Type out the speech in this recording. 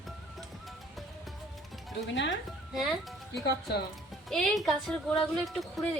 রুবিনা, হ্যাঁ, কি করছো? এই গাছের গোড়াগুলো একটু খুঁড়ে।